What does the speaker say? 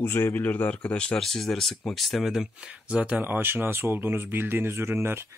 Uzayabilirdi arkadaşlar. Sizleri sıkmak istemedim. Zaten aşinası olduğunuz, bildiğiniz ürünler.